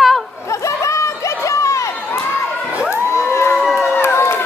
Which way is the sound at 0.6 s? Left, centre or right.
Left.